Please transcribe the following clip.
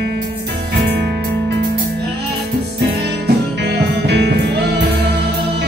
At the center of it all.